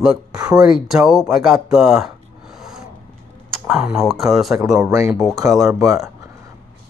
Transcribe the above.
Look pretty dope. I got the, I don't know what color, it's like a little rainbow color, but